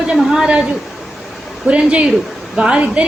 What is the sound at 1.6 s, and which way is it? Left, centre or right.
A woman's voice, right.